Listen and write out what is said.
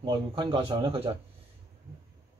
外匯坤卦上咧，佢就係。